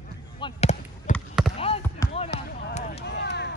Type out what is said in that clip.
One. One.